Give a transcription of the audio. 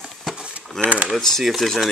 All right, let's see if there's any.